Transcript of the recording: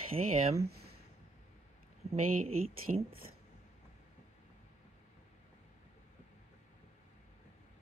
A.M., May 18th.